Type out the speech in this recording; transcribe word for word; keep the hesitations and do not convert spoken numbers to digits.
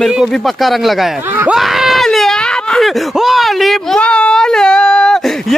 मेरे को भी पक्का रंग लगाया है। होली होली बोले।